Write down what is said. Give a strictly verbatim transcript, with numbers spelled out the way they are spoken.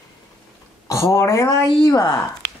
これはいいわ。